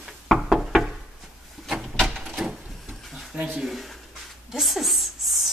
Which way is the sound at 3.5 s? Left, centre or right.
Centre.